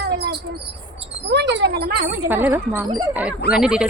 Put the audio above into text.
పర్లేదు, బాగుంది. ఇవన్నీ డీటెయిల్స్.